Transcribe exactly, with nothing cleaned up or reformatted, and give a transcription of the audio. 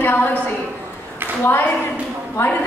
Galaxy. Why did, why did